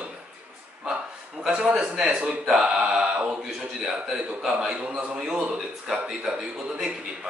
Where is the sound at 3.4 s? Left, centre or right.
Centre.